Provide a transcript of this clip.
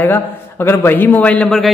अगर वही mobile number.